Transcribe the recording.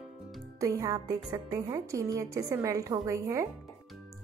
तो यहाँ आप देख सकते हैं चीनी अच्छे से मेल्ट हो गई है।